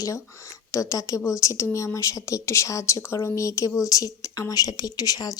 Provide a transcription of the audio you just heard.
তো তাকে বলছি তুমি আমার সাথে একটু সাহায্য করো, মেয়েকে বলছি আমার সাথে একটু সাহায্য।